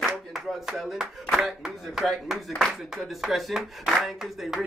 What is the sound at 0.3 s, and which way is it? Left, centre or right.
Speech, centre.